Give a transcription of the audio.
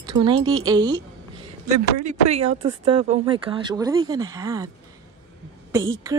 $2.98. They're barely putting out the stuff. Oh my gosh, what are they gonna have? Baker.